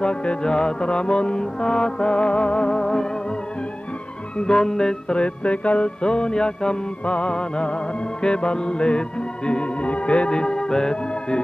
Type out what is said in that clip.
Che è già tramontata, gonne strette, calzoni a campana, che balletti, che dispetti.